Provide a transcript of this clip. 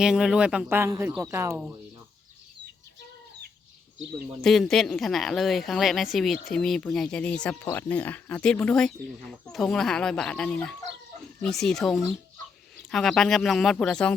ฮงๆ รวยๆ ปังๆ ขึ้นกว่าเก่า โอ้ยเนาะ คิดเบิ่งบ่ ตื่นเต้นขนาดเลย ครั้งแรกในชีวิตที่มีผู้ใหญ่ใจดีซัพพอร์ตเนื้อ เอาติดเบิ่งด้วย สิ่งเฮามา ถุงละ 500 บาทอันนี้นะ มีสี่ถุง เฮากับปันกับน้องมอดผู้ละสอง